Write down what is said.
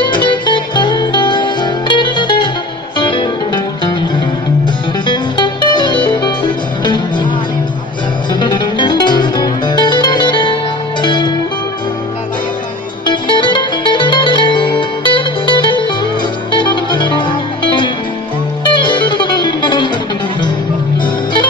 (no speech)